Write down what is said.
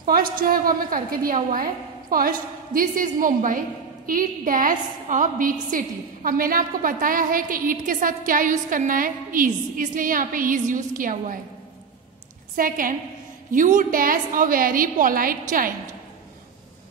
First जो है वो हमें करके दिया हुआ है। First, this is Mumbai, it dash a big city. अब मैंने आपको बताया है कि इट के साथ क्या यूज करना है, इज, इसलिए यहाँ पे is use किया हुआ है। Second, you dash a very polite child.